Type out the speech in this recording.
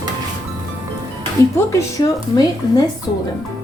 І поки що ми не солимо.